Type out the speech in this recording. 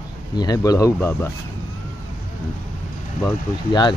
ये है बढ़ऊ बाबा, बहुत होशियार।